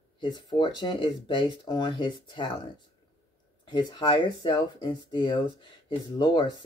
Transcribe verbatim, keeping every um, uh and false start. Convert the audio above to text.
His fortune is based on his talents. His higher self instills his lower self.